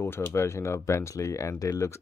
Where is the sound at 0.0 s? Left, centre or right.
Left.